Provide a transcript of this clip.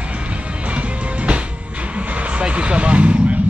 Thank you so much.